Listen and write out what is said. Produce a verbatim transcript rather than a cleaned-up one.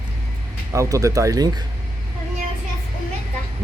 Auto detailing. Pewnie już jest umyte.